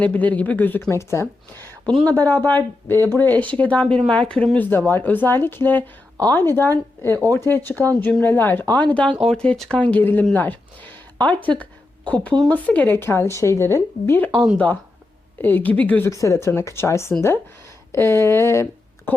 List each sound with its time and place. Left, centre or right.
0.0 s speech: centre
0.9 s speech: left
14.3 s speech: centre
15.4 s speech: left
16.0 s speech: left